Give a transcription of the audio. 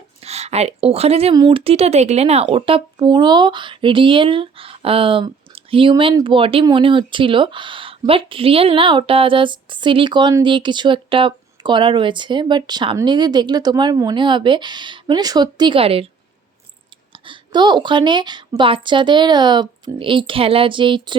আর ওখানে যে মূর্তিটা দেখলে না, ওটা পুরো real human body মনে হচ্ছিল, বাট রিয়েল না, ওটা জাস্ট সিলিকন দিয়ে কিছু একটা করা রয়েছে। বাট সামনে দিয়ে দেখলে তোমার মনে হবে মানে সত্যিকারের। তো ওখানে বাচ্চাদের এই খেলা যেই।